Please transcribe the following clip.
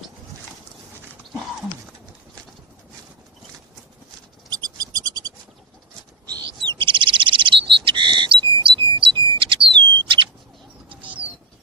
(no speech)